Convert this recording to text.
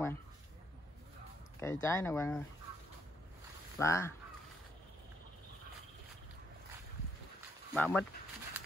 Cây trái nè bạn ơi. Lá. Ba mít.